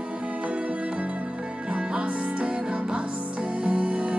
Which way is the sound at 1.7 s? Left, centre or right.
Right.